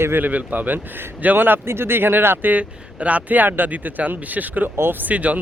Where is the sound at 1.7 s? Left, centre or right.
Right.